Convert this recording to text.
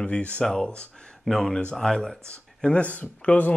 Of these cells known as islets. And this goes